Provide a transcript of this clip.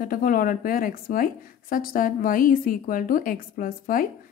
Set of all ordered pair x, y such that y is equal to x plus 5.